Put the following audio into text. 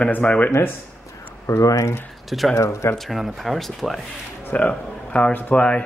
And as my witness, we're going to try, oh, we've got to turn on the power supply. So, power supply.